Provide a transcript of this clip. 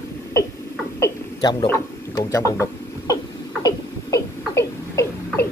Trong đục, cùng trong cùng đục.